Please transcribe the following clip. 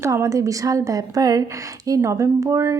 তো আমাদের বিশাল ব্যাপার, এই নভেম্বর।